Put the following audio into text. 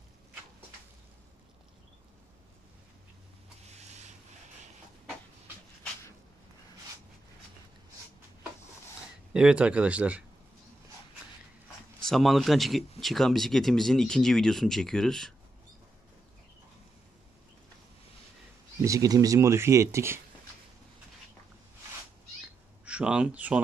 Evet arkadaşlar. Samanlıktan çıkan bisikletimizin ikinci videosunu çekiyoruz. Bisikletimizi modifiye ettik. Şu an son